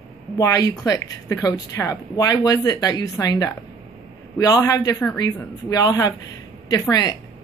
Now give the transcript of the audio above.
Why you clicked the coach tab. Why was it that you signed up? We all have different reasons. We all have different